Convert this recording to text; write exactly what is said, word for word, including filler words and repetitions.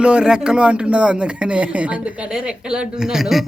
రెక్కలు అంటున్నది అందుకనే. అందుకనే రెక్కలు అంటున్నాను.